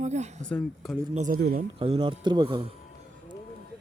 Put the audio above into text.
Aga. Sen kalorin azalıyor lan. Kalori arttır bakalım.